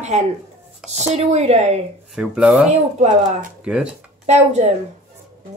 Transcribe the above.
Pent. Sudowoodo. Field Blower. Field Blower. Good. Beldum.